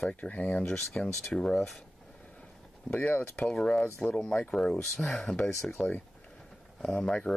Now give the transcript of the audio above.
Affect your hands, your skin's too rough. But yeah, it's pulverized little micros, basically. Micro.